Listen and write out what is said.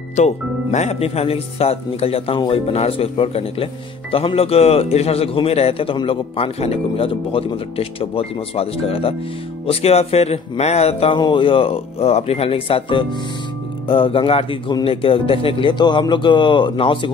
तो मैं अपनी फैमिली के साथ निकल जाता हूँ वही बनारस को एक्सप्लोर करने के लिए। तो हम लोग रिक्शा से घूम ही रहे थे तो हम लोग को पान खाने को मिला जो बहुत ही मतलब टेस्टी और बहुत ही मतलब स्वादिष्ट लग रहा था। उसके बाद फिर मैं आता हूँ अपनी फैमिली के साथ गंगा आरती घूमने के देखने के लिए। तो हम लोग नाव से।